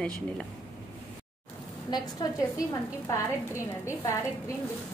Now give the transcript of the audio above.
ఇలా. నెక్స్ట్ వచ్చేసి మనకి ప్యారెట్ గ్రీన్ అండి. Parrot green with